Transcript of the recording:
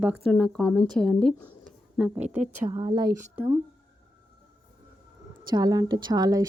బాక్స్లో నాకు కామెంట్ చేయండి. నాకైతే చాలా ఇష్టం, చాలా అంటే చాలా ఇష్టం.